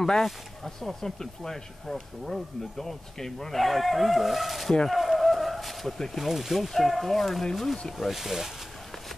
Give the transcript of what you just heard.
Back? I saw something flash across the road and the dogs came running right through there. Yeah. But they can only go so far and they lose it right there.